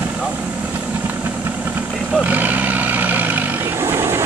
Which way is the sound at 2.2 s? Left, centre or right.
Right.